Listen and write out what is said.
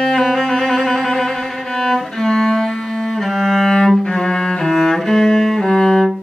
(no speech)